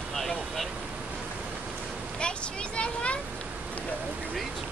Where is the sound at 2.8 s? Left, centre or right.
Left.